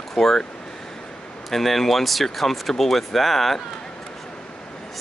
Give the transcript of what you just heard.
Court. And then once you're comfortable with that,